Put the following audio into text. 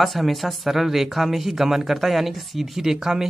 हमेशा सरल रेखा में ही गमन करता है, यानी कि सीधी रेखा में।